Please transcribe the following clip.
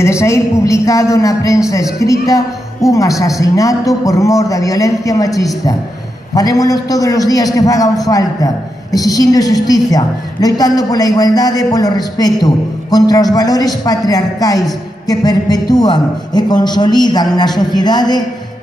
De saír publicado na prensa escrita un asasinato por mor da violencia machista. Farémolos todos os días que fagan falta, exixindo xustiza, loitando pola igualdade e polo respeto, contra os valores patriarcais que perpetúan e consolidan na sociedade.